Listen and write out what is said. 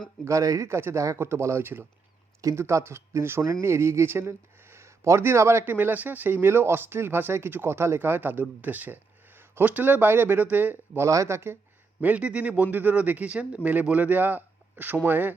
গারাহির কাছে দেখা করতে বলা হয়েছিল, কিন্তু তা তিনি শোনেননি, এড়িয়ে গিয়েছিলেন। পরদিন আবার একটি মেল আসে, সেই মেলেও অশ্লীল ভাষায় কিছু কথা লেখা হয় তাদের উদ্দেশ্যে। হোস্টেলের বাইরে বেরোতে বলা হয় তাকে। মেলটি তিনি বন্ধুদেরও দেখিয়েছেন। মেলে বলে দেওয়া সময়ে।